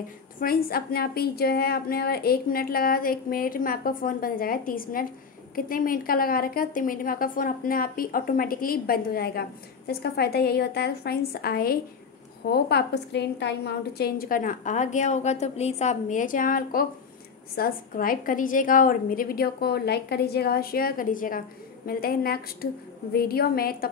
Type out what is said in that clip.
तो फ्रेंड्स अपने आप ही जो है आपने अगर 1 मिनट लगाया तो 1 मिनट में आपका फ़ोन बंद हो जाएगा। 30 मिनट कितने मिनट का लगा रखा है उतने मिनट में आपका फ़ोन अपने आप ही ऑटोमेटिकली बंद हो जाएगा। तो इसका फ़ायदा यही होता है। Friends I hope आपको screen time out change करना आ गया होगा। तो प्लीज़ आप मेरे चैनल को सब्सक्राइब कर लीजिएगा और मेरे वीडियो को लाइक कर लीजिएगा, शेयर कर लीजिएगा। मिलते हैं नेक्स्ट वीडियो में, तब।